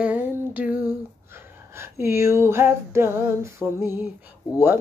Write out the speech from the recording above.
Can do. You have done for me what.